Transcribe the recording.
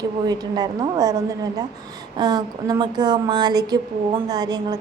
പോയിട്ടുണ്ടായിരുന്നു. വേറൊന്നിനുമല്ല, നമുക്ക് മാലയ്ക്ക് പൂവും കാര്യങ്ങളൊക്കെ.